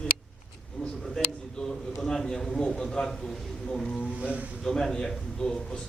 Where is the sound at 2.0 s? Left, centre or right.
Centre.